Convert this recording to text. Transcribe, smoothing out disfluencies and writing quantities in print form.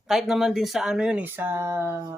Kahit naman din sa ano yun eh, sa